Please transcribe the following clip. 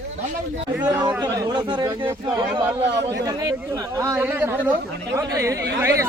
ఏం చెప్తున్నావు?